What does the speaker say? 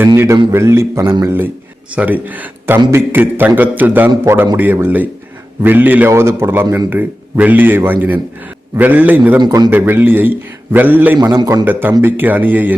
என்னிடம் வெள்ளி பணமில்லை. சரி, தம்பிக்கு தங்கத்தில் தான் போட முடியவில்லை, வெள்ளியிலாவது போடலாம் என்று வெள்ளியை வாங்கினேன். வெள்ளை நிறம் கொண்ட வெள்ளியை வெள்ளை மனம் கொண்ட தம்பிக்கு அணிய.